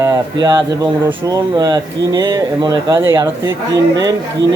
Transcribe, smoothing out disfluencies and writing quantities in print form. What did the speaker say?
পেঁয়াজ এবং রসুন কিনে মনে করেন এই আড়ত থেকে কিনবেন, কিনে।